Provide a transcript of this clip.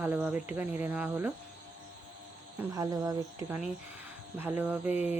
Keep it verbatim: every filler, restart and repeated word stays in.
ভালোভাবে একটুখানি নেড়ে নেওয়া হলো। ভালোভাবে একটুখানি ভালোভাবে।